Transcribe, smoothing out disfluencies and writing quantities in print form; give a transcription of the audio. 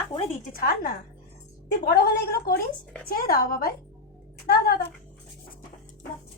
করে দিচ্ছে, ছাড় না। তুই বড় হলে এগুলো করিস, ছেড়ে দাও বাবাই, দাও দাও দাও। দাও।